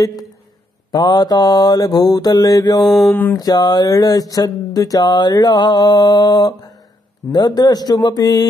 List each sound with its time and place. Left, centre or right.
0.9 s mantra: left
3.1 s mantra: left
3.3 s mantra: left
5.0 s mantra: left
7.3 s speech: left